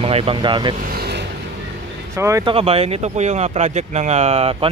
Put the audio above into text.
Mga ibang gamit. So ito kabayan, ito po yung project ng